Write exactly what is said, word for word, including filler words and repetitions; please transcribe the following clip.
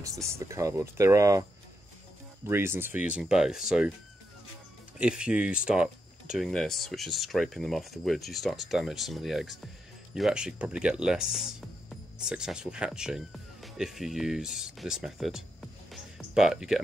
This is the cardboard. There are reasons for using both. So if you start doing this, which is scraping them off the wood, you start to damage some of the eggs. You actually probably get less successful hatching if you use this method, but you get